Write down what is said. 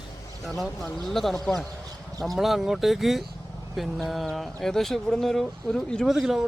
കാരണം നല്ല തണുപ്പാണ്. നമ്മൾ അങ്ങോട്ടേക്ക് പിന്നെ ഏകദേശം ഇവിടുന്ന് ഒരു 20 കിലോമീറ്റർ.